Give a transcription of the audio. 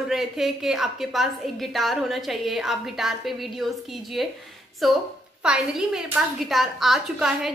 रहे थे कि आपके पास एक गिटार होना चाहिए, आप गिटार पे वीडियोस कीजिए। सो फाइनली मेरे पास गिटार आ चुका है।